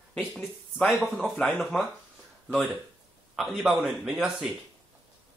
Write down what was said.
Ich bin jetzt 2 Wochen offline nochmal. Leute, liebe Abonnenten, wenn ihr das seht.